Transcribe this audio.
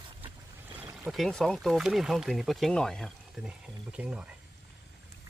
ปลาเข็งสองตัวปลานิ่นท้องตัวนี้ปลาเข็งหน่อยครับตัวนี้เห็นปลาเข็งหน่อย